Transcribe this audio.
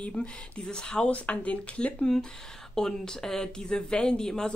Dieses Haus an den Klippen und diese Wellen, die immer so